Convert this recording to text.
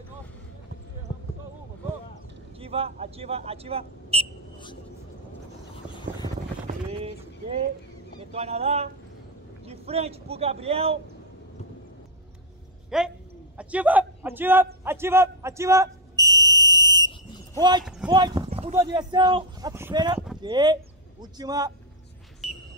Ativa, ativa, ativa. Isso, ok. Retorna lá. De frente pro Gabriel. Ok? Ativa, ativa, ativa, ativa. Forte, forte. Mudou a direção. Acelera. Ok. Última.